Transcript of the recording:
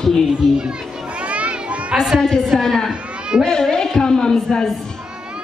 Shule nzuri. Asante sana. Wewe kama mzazi.